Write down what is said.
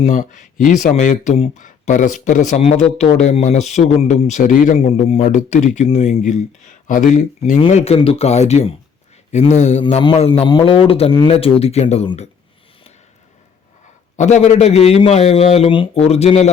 ഈ സമയത്തും പരസ്പര സമ്മതത്തോടെ മനസ്സുകൊണ്ടും ശരീരം കൊണ്ടും അടുത്തിരിക്കുന്നു എങ്കിൽ അതിൽ നിങ്ങൾക്കെന്തു കാര്യം എന്ന് നമ്മൾ നമ്മളോട് തന്നെ ചോദിക്കേണ്ടതുണ്ട്. അതവരുടെ ഗെയിമായാലും ഒറിജിനൽ.